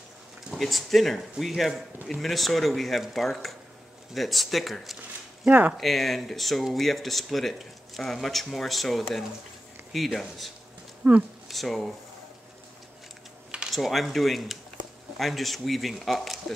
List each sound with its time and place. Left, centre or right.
0.6 s speech: centre
5.5 s speech: right
5.8 s speech: centre
11.0 s speech: right
11.4 s speech: centre
13.7 s speech: centre